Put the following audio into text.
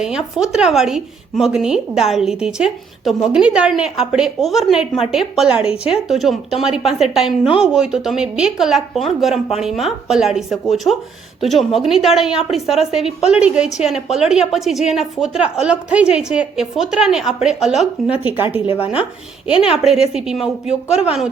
અહીંયા ફોતરાવાળી મગની દાળ લીધી છે. તો મગની દાળને આપણે ઓવરનાઇટ માટે પલાળી છે. તો જો તમારી પાસે ટાઈમ ન હોય તો તમે 2 કલાક પણ ગરમ પાણીમાં પલાળી શકો છો. તો જો મગની દાળ અહીંયા આપણી સરસ એવી પલળી ગઈ છે અને પલળ્યા પછી જે એના ફોતરા અલગ થઈ જાય છે, એ ફોતરાને આપણે અલગ નથી કાઢી લેવાના, એને આપણે રેસીપીમાં ઉપયોગ કરવાનો.